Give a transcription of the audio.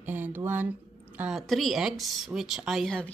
And 3 eggs, which I have.